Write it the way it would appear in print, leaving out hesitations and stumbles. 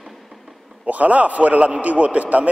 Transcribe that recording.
Ojalá fuera el Antiguo Testamento.